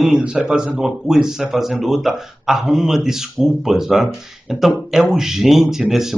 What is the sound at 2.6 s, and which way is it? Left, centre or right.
Speech, centre.